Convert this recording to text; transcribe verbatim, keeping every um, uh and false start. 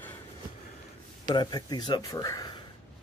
But I picked these up for